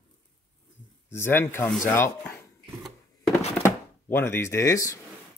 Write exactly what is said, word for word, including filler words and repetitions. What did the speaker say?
Zen comes out one of these days.